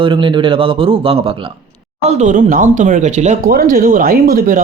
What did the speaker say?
விவரங்களை இந்த வீடியோவில் பார்க்க போகிறோம். வாங்க பார்க்கலாம். நாள்தோறும் நாம் தமிழர் கட்சியில் குறைஞ்சது ஒரு 50 பேர்.